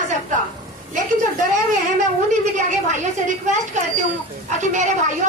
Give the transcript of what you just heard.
सकता। लेकिन जो डरे हुए हैं, मैं उन्हीं मीडिया के भाइयों से रिक्वेस्ट करती हूँ कि मेरे भाइयों।